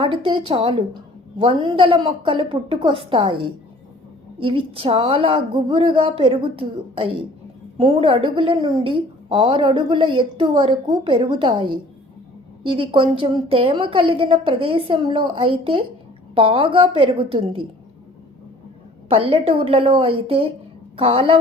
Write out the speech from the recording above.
నాటితే చాలు, వందల మొక్కలు పుట్టుకొస్తాయి. ఇవి చాలా గుబురుగా పెరుగుతాయి. 3 అడుగుల నుండి 6 అడుగుల ఎత్తు వరకు పెరుగుతాయి. ఇది కొంచెం తేమ కలిగిన ప్రదేశంలో అయితే బాగా పెరుగుతుంది. పల్లెటూర్లలో అయితే కాలువ.